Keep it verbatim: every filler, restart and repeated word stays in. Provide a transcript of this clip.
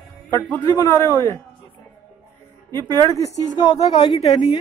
कठपुतली बना रहे हो ये? ये पेड़ किस चीज का होता है? काय की टहनी है?